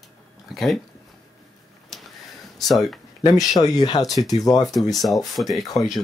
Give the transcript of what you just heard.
Okay, so let me show you how to derive the result for the equation.